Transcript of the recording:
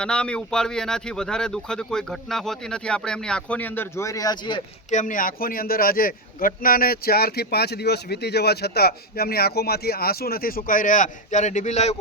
અનામી ઉપાડવી એનાથી વધારે દુઃખદ કોઈ ઘટના હોતી નથી. આપણે એમની આંખોની અંદર જોઈ રહ્યા છીએ કે એમની આંખોની અંદર આજે ઘટનાને 4થી 5 દિવસ વીતી જવા છતાં એમની આંખોમાંથી આંસુ નથી સુકાઈ રહ્યા. ત્યારે ડીબી લાઈવ.